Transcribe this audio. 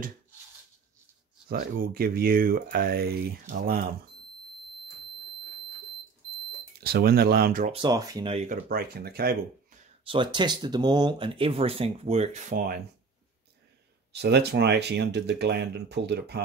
They will give you a alarm. So when the alarm drops off, you know you've got a break in the cable. So I tested them all and everything worked fine. So that's when I actually undid the gland and pulled it apart.